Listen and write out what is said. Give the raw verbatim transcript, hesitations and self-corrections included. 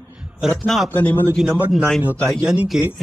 रत्ना आपका numerology number nine होता है, यानी कि।